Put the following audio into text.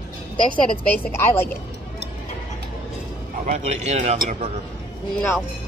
They said it's basic. I like it. I might go to In-N-Out and get a burger. No.